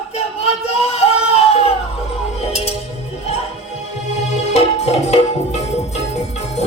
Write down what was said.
माझा.